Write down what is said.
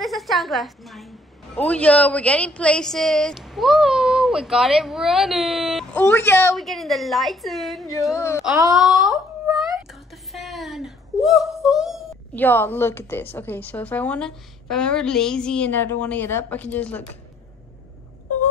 Esas chanclas. Mine. Oh yeah, we're getting places. Woo, we got it running. Oh yeah, we're getting the lights in, yeah. All right. Got the fan. Woohoo. Y'all, look at this. Okay, so if I'm ever lazy and I don't want to get up, I can just look.